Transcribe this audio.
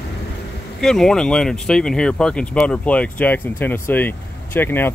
Good morning, Leonard. Stephen here, Perkins Motorplex, Jackson, Tennessee. Checking out